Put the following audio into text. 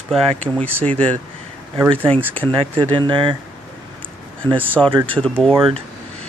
Back, and we see that everything's connected in there and it's soldered to the board.